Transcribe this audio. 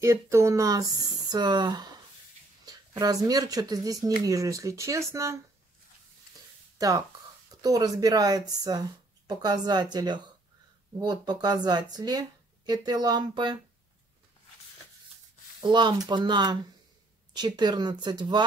Это у нас размер, что-то здесь не вижу, если честно. Так, кто разбирается в показателях? Вот показатели этой лампы. Лампа на 14 Ватт.